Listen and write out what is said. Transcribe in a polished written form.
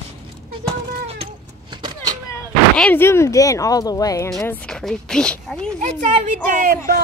I am zoomed in all the way, and it's creepy. It's every day.